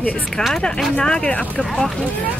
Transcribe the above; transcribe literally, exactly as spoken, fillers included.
Hier ist gerade ein Nagel abgebrochen.